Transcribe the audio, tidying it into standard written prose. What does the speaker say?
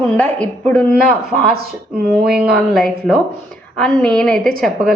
ఇప్పుడున్న fast moving on లైఫ్లో అని నేనైతే చెప్పగలను.